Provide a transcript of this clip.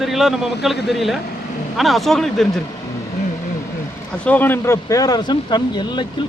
தெரியல, நம்ம மக்களுக்கு தெரியல. ஆனால் அசோகனுக்கு தெரிஞ்சிருக்கு. அசோகன் என்ற பேரரசன் தன் எல்லைக்குள்